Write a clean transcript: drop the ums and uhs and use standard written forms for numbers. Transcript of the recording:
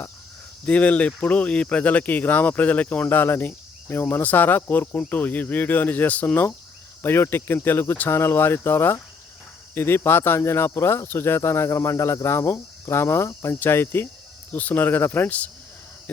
దీవెనలు ఎప్పుడూ ఈ ప్రజలకి, ఈ గ్రామ ప్రజలకి ఉండాలని మేము మనసారా కోరుకుంటూ ఈ వీడియోని చేస్తున్నాం. Biotech in Telugu channel వారి ద్వారా. ఇది పాత అంజనాపుర సుజాతానగర్ మండల గ్రామ పంచాయతీ. చూస్తున్నారు కదా ఫ్రెండ్స్.